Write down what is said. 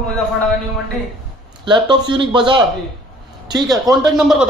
Muzaffarnagar new Mandi, laptops unique बाजार। ठीक है, कॉन्टैक्ट नंबर।